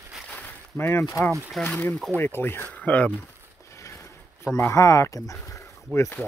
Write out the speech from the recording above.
Man, time's coming in quickly for my hike, and with